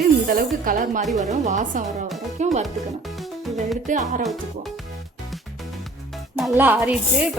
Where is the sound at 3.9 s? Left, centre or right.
Right.